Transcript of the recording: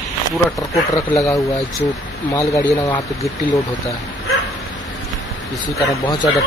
पूरा ट्रकों ट्रक लगा हुआ है। जो मालगाड़ी है ना वहाँ पे गिट्टी लोड होता है, इसी कारण बहुत ज़्यादा।